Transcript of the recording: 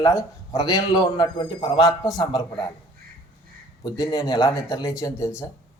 హృదయంలో ఉన్నటువంటి పరమాత్మ సంబరపడాలి. పొద్దున్న నేను ఎలా నిద్రలేచాను తెలుసా?